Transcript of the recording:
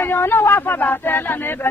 Yono wa fa ba tela ne.